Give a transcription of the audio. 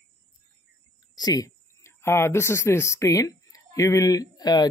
See, this is the screen. You will